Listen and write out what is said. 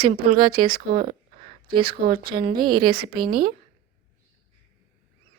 సింపుల్గా చేసుకోవచ్చండి ఈ రెసిపీని.